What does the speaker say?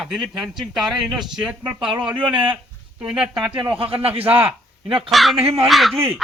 બાંધેલી fencing તારે એનો શેઠ પણ પાવડો અલ્યો ને તો એના ટાંટિયા નોખા કરી નાખીશ. હા, એને ખબર નહીં મારી હજુ.